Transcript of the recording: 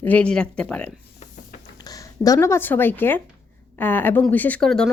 Ready রাখতে পারেন। ধন্যবাদ সবাইকে, এবং বিশেষ করে ধন্যবাদ।